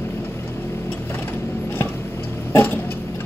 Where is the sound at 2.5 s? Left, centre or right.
Left.